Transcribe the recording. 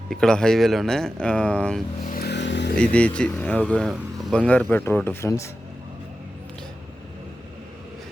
ఇక్కడ హైవేలోనే ఇది Bangarupet road friends.